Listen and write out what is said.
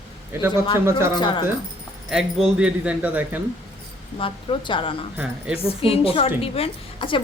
এটা পাচ্ছি আমরা 4 আনাতে, এক বল দিয়ে ডিজাইনটা দেখেন, মাত্র 4 আনা। হ্যাঁ, এরপর ফুল স্ক্রিনশট দিবেন। আচ্ছা।